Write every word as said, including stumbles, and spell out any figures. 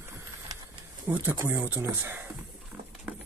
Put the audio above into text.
Вот такой вот у нас.